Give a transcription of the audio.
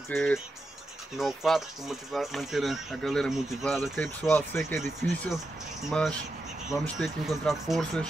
De NoFap, para manter a galera motivada. Ok, pessoal, sei que é difícil, mas vamos ter que encontrar forças.